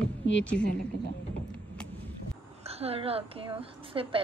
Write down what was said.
ये चीज़ें लेके जाओ। घर आके हूँ सबसे पहले।